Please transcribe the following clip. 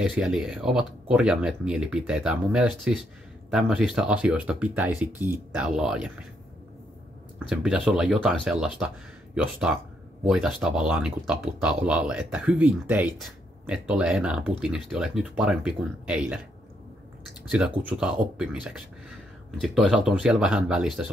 Eli ovat korjanneet mielipiteitään. Mun mielestä siis tämmöisistä asioista pitäisi kiittää laajemmin. Sen pitäisi olla jotain sellaista, josta voitaisiin tavallaan niin kuin taputtaa olalle, että hyvin teit, et ole enää putinisti, olet nyt parempi kuin eilen. Sitä kutsutaan oppimiseksi. Sitten toisaalta on siellä vähän välistä.